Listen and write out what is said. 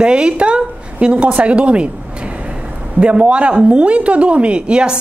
Deita e não consegue dormir. Demora muito a dormir. E